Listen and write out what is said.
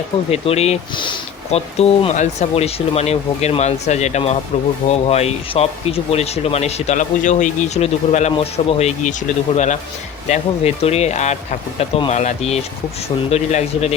দেখো ভেতরে কত মালসা পড়েছিল, মানে ভোগের মালসা, যেটা মহাপ্রভুর ভোগ হয়, সব কিছু পড়েছিল। মানে শীতলা পুজো হয়ে গিয়েছিল দুপুরবেলা, মৎসবও হয়ে গিয়েছিল দুপুরবেলা। দেখো ভেতরে আর ঠাকুরটা তো মালা দিয়ে খুব সুন্দরই লাগছিল।